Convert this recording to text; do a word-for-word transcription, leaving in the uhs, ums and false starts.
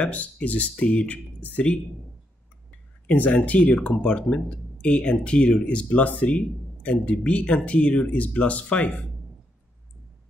Is stage three. In the anterior compartment, A anterior is plus three and B anterior is plus five.